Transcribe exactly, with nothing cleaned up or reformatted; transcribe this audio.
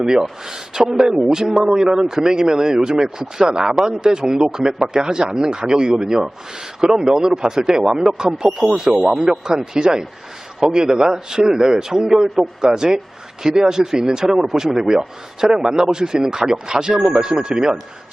데요. 천백오십만 원이라는 금액이면은 요즘에 국산 아반떼 정도 금액밖에 하지 않는 가격이거든요. 그런 면으로 봤을 때 완벽한 퍼포먼스와 완벽한 디자인, 거기에다가 실내외 청결도까지 기대하실 수 있는 차량으로 보시면 되고요. 차량 만나보실 수 있는 가격 다시 한번 말씀을 드리면